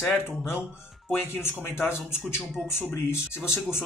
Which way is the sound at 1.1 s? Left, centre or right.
Left.